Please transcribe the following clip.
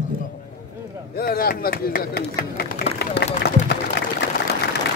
Ya rahmat.